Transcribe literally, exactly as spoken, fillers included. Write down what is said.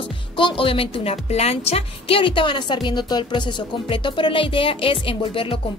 Con obviamente una plancha, que ahorita van a estar viendo todo el proceso completo, pero la idea es envolverlo con